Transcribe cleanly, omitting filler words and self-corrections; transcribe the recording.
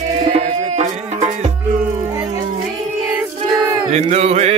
Everything is blue. Everything is blue. In the way.